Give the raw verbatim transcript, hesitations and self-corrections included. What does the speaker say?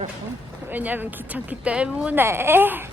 왜냐면 귀찮기 때문에.